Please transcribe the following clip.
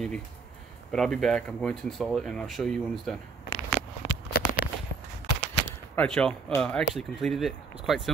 But I'll be back. I'm going to install it and I'll show you when it's done. All right, y'all. I actually completed it. It was quite simple.